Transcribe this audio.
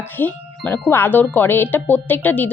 রাখে, মানে খুব আদর করে। এটা প্রত্যেকটা দিদুন।